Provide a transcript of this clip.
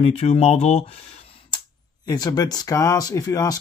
22 model. It's a bit scarce if you ask.